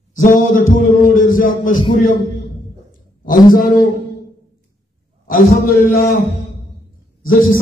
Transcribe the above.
زه د ټولو وروڼو ډېر زیات مشکور یم. عزیزانو، الحمدلله زه چې.